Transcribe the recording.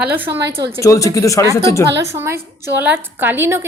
ভালো সময় চলছে, চলছে, কিন্তু সাড়ে সাতের জন্য। ভালো সময় চলাকালীনও।